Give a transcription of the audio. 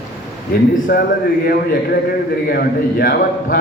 ఎన్నిసార్లు తిరిగాము, ఎక్కడెక్కడికి తిరిగామంటే యావత్.